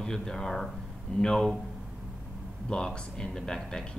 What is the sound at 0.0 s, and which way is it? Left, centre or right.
Speech, centre.